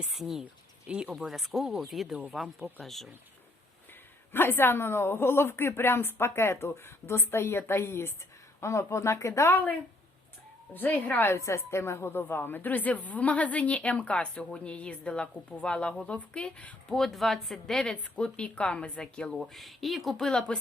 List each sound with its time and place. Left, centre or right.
0.1 s speech: centre
0.9 s speech: right
1.3 s speech: centre
2.6 s speech: right
2.8 s speech: centre
4.3 s speech: left
8.6 s speech: left
9.5 s speech: left
10.8 s speech: left
11.3 s a woman's voice: left
16.9 s speech: centre
17.9 s a woman's voice: left
19.4 s speech: centre